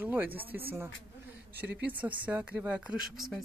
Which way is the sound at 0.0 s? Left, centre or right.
Right.